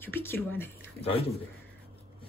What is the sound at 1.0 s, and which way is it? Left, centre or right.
Speech, left.